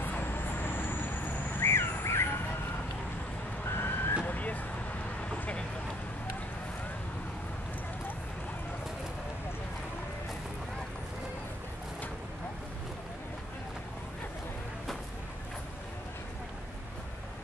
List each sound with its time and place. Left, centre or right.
0.2 s vehicle: left
1.6 s squawk: left
3.6 s vehicle: left
4.3 s vehicle: left